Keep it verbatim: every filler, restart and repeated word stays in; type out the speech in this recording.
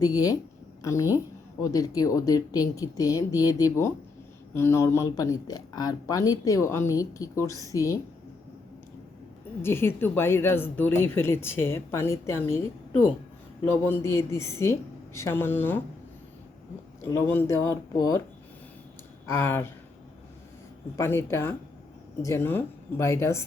দিকে আমি ওদেরকে ওদের ট্যাঙ্কিতে দিয়ে দেব নর্মাল পানিতে। আর পানিতেও আমি কি করছি, যেহেতু ভাইরাস ধরেই ফেলেছে, পানিতে আমি একটু লবণ দিয়ে দিচ্ছি, সামান্য লবণ দেওয়ার পর আর পানিটা যেন ভাইরাস।